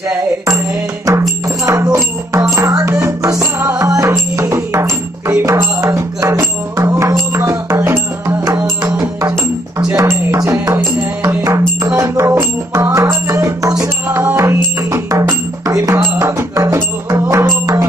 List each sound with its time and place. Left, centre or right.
1.0 s music: right
10.0 s music: right
14.0 s music: right